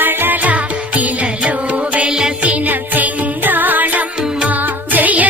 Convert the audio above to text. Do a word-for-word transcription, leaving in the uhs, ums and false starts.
ఇలలో వెలసిన చెంగాళమ్మ జయ.